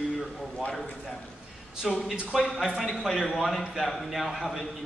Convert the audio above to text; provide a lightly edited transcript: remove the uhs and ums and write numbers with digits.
Or water with them. So I find it quite ironic that we now have an